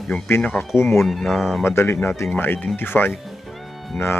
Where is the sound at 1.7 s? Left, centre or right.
Left.